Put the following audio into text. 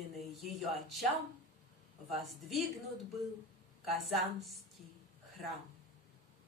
Ее очам воздвигнут был Казанский храм.